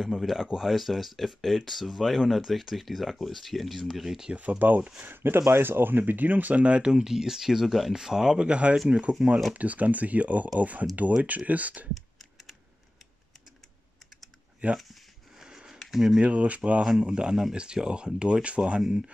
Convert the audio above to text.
Mal, wie der Akku heißt, der heißt FL260. Dieser Akku ist hier in diesem Gerät hier verbaut. Mit dabei ist auch eine Bedienungsanleitung, die ist hier sogar in Farbe gehalten. Wir gucken mal, ob das Ganze hier auch auf Deutsch ist. Ja, haben hier mehrere Sprachen, unter anderem ist hier auch Deutsch vorhanden.